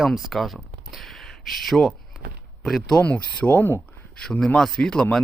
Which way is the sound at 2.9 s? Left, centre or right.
Centre.